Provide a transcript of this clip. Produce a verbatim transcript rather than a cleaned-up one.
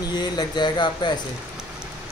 ये लग जाएगा आपका ऐसे।